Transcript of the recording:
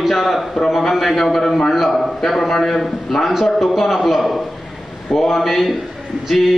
विचार रमाकांत नायक गांवकारान मांडला त्या प्रमाणे ल्हानसो token of love हो आमी जी.